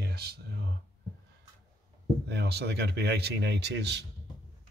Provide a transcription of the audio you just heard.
Yes, they are. They are. So they're going to be 1880s.